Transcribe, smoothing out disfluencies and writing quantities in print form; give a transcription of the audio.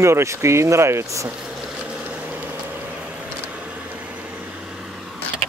Семерочка ей нравится.